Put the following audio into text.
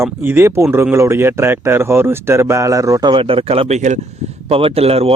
இதே போன்று உங்களுடைய tractor, harvester, baler, rotavator, கலப்பைகள், power tiller,